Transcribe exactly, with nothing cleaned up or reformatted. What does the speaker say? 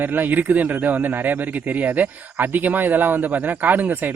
மாதிரிலாம் இருக்குதுன்றது வந்து நிறைய பேருக்கு தெரியாது. அதிகமாக இதெல்லாம் வந்து பார்த்தீங்கன்னா காடுங்க சைடு.